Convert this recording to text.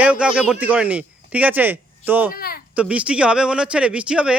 কেউ কাউকে ভর্তি করেনি, ঠিক আছে? তো বৃষ্টি কি হবে মনে হচ্ছে রে? বৃষ্টি হবে?